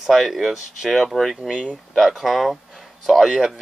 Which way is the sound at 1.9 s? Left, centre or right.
Centre.